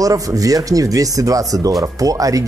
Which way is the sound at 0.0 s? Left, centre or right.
Right.